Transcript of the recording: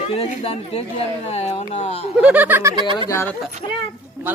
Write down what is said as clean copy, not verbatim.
తినేసి దాన్ని టేస్ట్ చేయాలని ఏమన్నా ఆలోచన ఉంటే కదా జాగ్రత్త.